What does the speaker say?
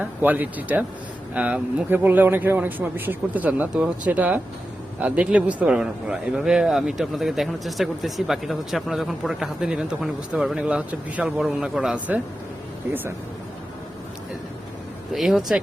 কোয়ালিটিটা মুখে বললে অনেকে অনেক সময় বিশ্বাস করতে চান না, তো হচ্ছে এটা দেখলে বুঝতে পারবেন আপনারা। এভাবে আমি একটু আপনাদেরকে দেখানোর চেষ্টা করতেছি, বাকিটা হচ্ছে আপনারা যখন প্রোডাক্টটা হাতে নেবেন তখনই বুঝতে পারবেন। এগুলো হচ্ছে বিশাল বড় ওড়না করা আছে, ঠিক আছে। তো এই হচ্ছে।